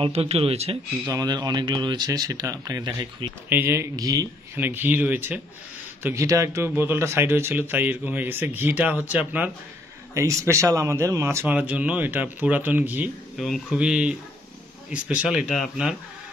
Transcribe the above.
অল্প একটু রয়েছে, কিন্তু আমাদের অনেকগুলো রয়েছে, সেটা আপনাকে দেখাই খুলে। এই যে ঘি, এখানে ঘি রয়েছে। তো ঘিটা একটু বোতলটা সাইড হয়েছিল তাই এরকম হয়ে গেছে। ঘিটা হচ্ছে আপনার স্পেশাল আমাদের মাছ মারার জন্য, এটা পুরাতন ঘি এবং খুবই স্পেশাল। এটা আপনার